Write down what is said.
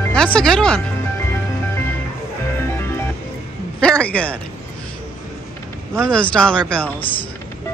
That's a good one. Very good. Love those dollar bills.